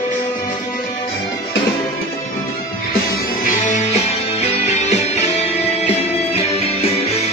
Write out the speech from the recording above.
(no speech)